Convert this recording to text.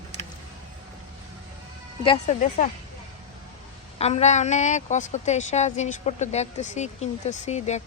দেখছা দেখা, আমরা অনেক কস্টকোতে এসে জিনিসপত্র দেখতেছি, কিনতেছি।